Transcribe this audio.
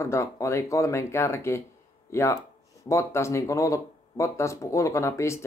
Oli kolmen kärki ja Bottas, niin kuin Bottas ulkona.